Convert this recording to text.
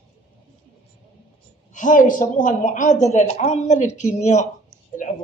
هاي يسموها المعادلة العامة للكيمياء العضوية.